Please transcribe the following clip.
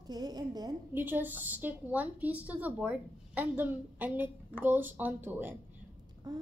Okay, and then? You just stick one piece to the board and it goes onto it.